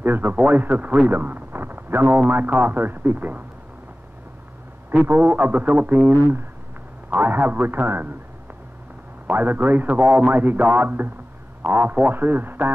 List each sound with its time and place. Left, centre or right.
0.0 s a man's voice: right
4.9 s a man's voice: right
9.3 s a man's voice: right